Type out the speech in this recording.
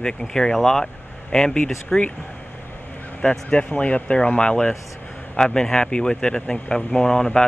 That can carry a lot and be discreet, that's definitely up there on my list. I've been happy with it. I think I've gone on about